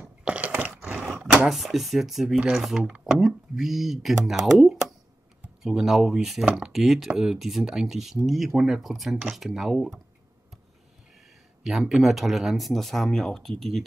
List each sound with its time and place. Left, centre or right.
0.2 s a sound: centre
1.5 s speech: centre
11.6 s speech: centre